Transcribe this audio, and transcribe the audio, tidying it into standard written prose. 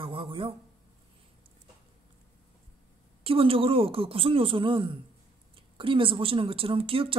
하고요. 기본적으로 그 구성 요소는 그림에서 보시는 것처럼 기역자.